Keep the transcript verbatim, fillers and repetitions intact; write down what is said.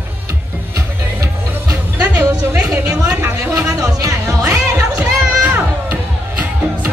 咱会有想欲摕棉花糖的，喊较大声的吼。欸，同学。